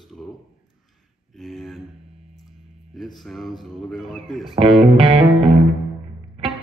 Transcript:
A little, and it sounds a little bit like this.